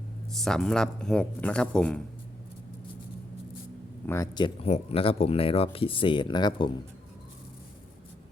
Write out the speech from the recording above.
สำหรับ 6 นะครับผม มา 76 นะครับผมในรอบพิเศษนะครับผม